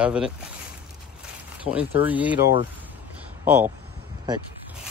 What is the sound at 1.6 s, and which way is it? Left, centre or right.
Speech, centre.